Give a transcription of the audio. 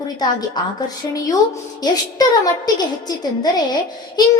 ಕುರಿತಾಗಿ ಆಕರ್ಷಣೆಯೂ ಎಷ್ಟರ ಮಟ್ಟಿಗೆ ಹೆಚ್ಚಿತೆಂದರೆ ಇನ್ನು.